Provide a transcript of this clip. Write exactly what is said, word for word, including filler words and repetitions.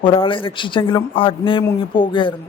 ഒരാളെ രക്ഷിച്ചെങ്കിലും ആഗ്നേയ് മുങ്ങിപ്പോവുകയായിരുന്നു.